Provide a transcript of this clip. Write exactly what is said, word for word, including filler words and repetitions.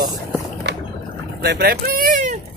Pre, pre, pre!